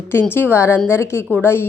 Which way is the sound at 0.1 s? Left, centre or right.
Left.